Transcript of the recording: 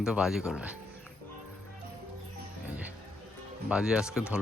কিন্তু বাজি করবে। এই যে বাজি আজকে।